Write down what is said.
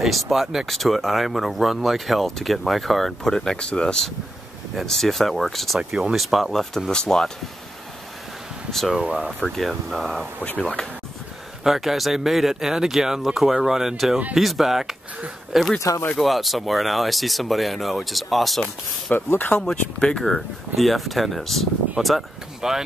A spot next to it, and I'm going to run like hell to get my car and put it next to this and see if that works. It's like the only spot left in this lot. So, friggin', wish me luck. Alright guys, I made it, and again, look who I run into. He's back. Every time I go out somewhere now, I see somebody I know, which is awesome. But look how much bigger the F10 is. What's that? Combined.